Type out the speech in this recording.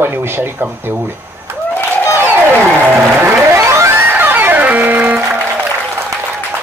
Ni usharika mteule.